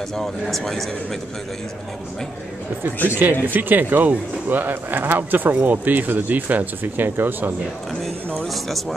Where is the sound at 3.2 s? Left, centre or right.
Right.